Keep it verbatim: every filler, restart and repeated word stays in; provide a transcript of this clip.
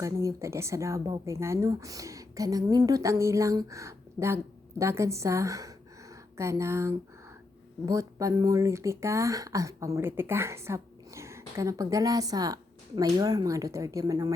Kanang yuta diya sa Davao kay ngano kanang nindot ang ilang dag, dagan sa kanang bot pamulitika, ah, pamulitika sa kanang pagdala sa mayor, mga Duterte man ang.